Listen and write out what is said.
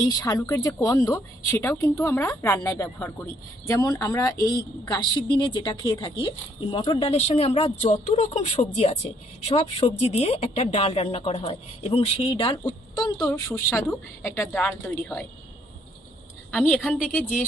এই শালুকের যে কন্দ সেটাও কিন্তু আমরা রান্নায় ব্যবহার করি। যেমন আমরা এই গাছির দিনে যেটা খেয়ে থাকি, এই মটর ডালের সঙ্গে আমরা যত রকম সবজি আছে সব সবজি দিয়ে একটা ডাল রান্না করা হয় এবং সেই ডাল অত্যন্ত সুস্বাদু একটা ডাল তৈরি হয়। আমি এখান থেকে যে